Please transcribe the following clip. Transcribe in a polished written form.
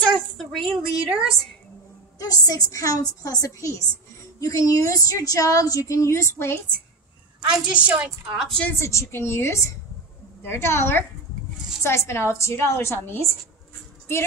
These are 3 liters. They're 6 pounds plus a piece. You can use your jugs, you can use weights. I'm just showing options that you can use. They're $1. So I spent all of $2 on these.